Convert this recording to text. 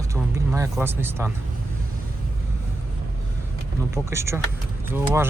Автомобіль має класний стан. Ну, поки що зауважень.